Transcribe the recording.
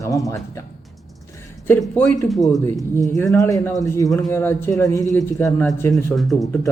மாற்றிட்டான். சரி, போயிட்டு போகுது. இதனால் என்ன வந்துச்சு, இவனுங்களாச்சு இல்லை நீதி கட்சிக்காரனாச்சுன்னு சொல்லிட்டு விட்டுட்டா.